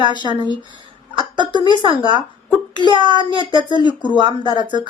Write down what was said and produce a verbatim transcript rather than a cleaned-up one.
आशा नाही. आता तुम्ही सांगा, कुठल्या नेत्याचं लिकरू, आमदाराचं?